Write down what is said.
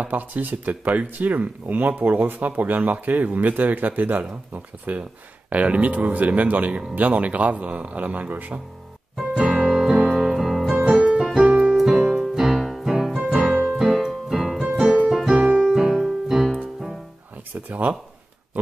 Partie, c'est peut-être pas utile, au moins pour le refrain, pour bien le marquer, et vous mettez avec la pédale. Hein. Donc ça fait, à la limite, vous allez même bien dans les graves à la main gauche. Hein. Etc. Donc